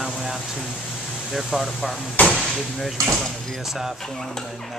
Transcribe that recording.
I went out to their fire department, did the measurements on the VSI form, and